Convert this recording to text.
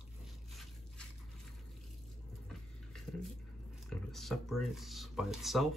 Okay, and it separates by itself.